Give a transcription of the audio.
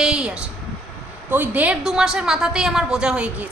আসে। তো ওই 1.5-2 মাসের মাথাতেই আমার বোঝা হয়ে গিয়েছে।